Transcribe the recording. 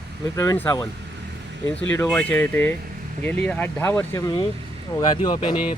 मी प्रवीण सावंत, इन्सुली डोबाचे येथे गेली 8-10 वर्ष मी गादी वाप्याने.